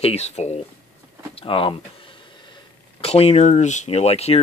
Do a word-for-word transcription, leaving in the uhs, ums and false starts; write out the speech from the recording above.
Tasteful. Um, cleaners, you know, like here.